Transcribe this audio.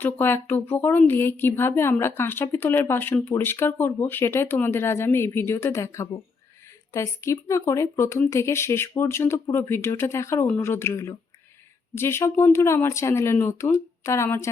কয়েকটা উপকরণ দিয়ে কিভাবে আমরা কাঁসা পিতলের বাসন পরিষ্কার করব সেটাই তোমাদের আজ আমি এই ভিডিওতে দেখাবো। তাই স্কিপ না করে প্রথম থেকে শেষ পর্যন্ত পুরো ভিডিওটা দেখার অনুরোধ রইল। যেসব বন্ধুরা আমার চ্যানেলে নতুন তারা আমার